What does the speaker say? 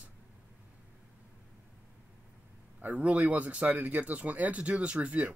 I really was excited to get this one and to do this review.